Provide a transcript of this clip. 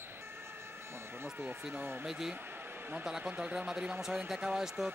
Bueno, pues no estuvo fino Melli. Monta la contra el Real Madrid. Vamos a ver en qué acaba esto.